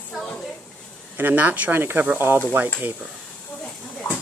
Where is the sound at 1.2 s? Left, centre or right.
Right.